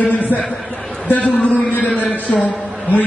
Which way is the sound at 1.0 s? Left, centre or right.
Left.